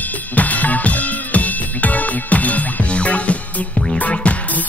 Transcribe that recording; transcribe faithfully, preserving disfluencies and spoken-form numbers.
(no speech)